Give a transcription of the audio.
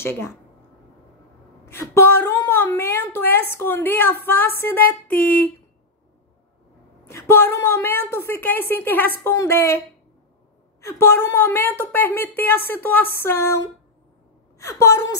Chegar. Por um momento escondi a face de ti. Por um momento fiquei sem te responder. Por um momento permiti a situação. Por um